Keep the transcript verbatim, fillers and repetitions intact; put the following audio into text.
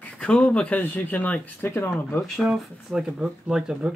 Cool because you can like stick it on a bookshelf. It's like a book, like the book.